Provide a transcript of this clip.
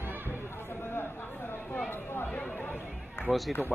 Vâng, xin thông báo.